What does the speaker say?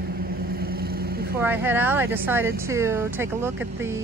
Before I head out, I decided to take a look at the